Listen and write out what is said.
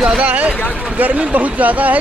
ज़्यादा है, गर्मी बहुत ज़्यादा है।